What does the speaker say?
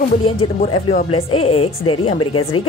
Pembelian jet tempur F-15EX dari Amerika Serikat.